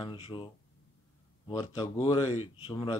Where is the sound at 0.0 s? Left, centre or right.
Centre.